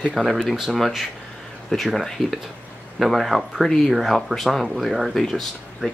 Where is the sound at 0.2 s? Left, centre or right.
Centre.